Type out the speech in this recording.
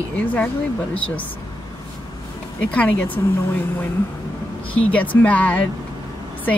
Exactly, but it's just, it kind of gets annoying when he gets mad saying.